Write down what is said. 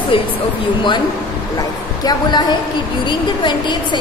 Fields of human life. क्या बोला है कि during the 20th